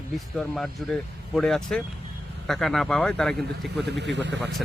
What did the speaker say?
বিস্তর মাঠ জুড়ে পড়ে আছে, টাকা না পাওয়ায় তারা কিন্তু ঠিকমতো বিক্রি করতে পারছে।